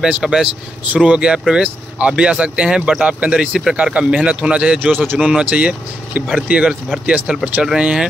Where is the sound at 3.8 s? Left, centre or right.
Centre.